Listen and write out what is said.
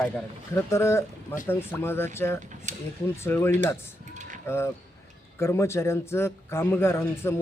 काय कारण? खरं तर मातंग समाजाच्या एकूण चळवळीलाच कर्मचाऱ्यांचं, कामगारांचं.